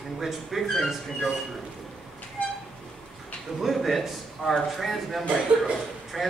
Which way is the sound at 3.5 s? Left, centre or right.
Centre.